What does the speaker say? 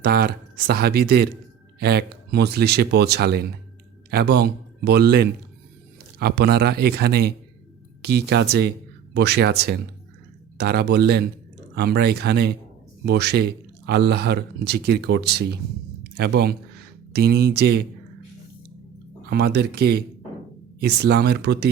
তার সাহাবীদের এক মজলিসে পৌঁছালেন এবং বললেন, আপনারা এখানে কি কাজে বসে আছেন? তারা বললেন, আমরা এখানে বসে আল্লাহর জিকির করছি এবং তিনি যে আমাদেরকে ইসলামের প্রতি।